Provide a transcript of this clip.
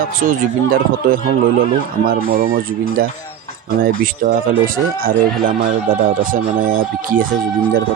চাওকচোন, জুবিন দাৰ ফটো এখন লৈ ল'লোঁ, আমাৰ মৰমৰ জুবিন দা। মানে 20 টকাকৈ লৈছে। আৰু এইফালে আমাৰ দাদাহঁত আছে, মানে এয়া বিকি আছে জুবিন দাৰ।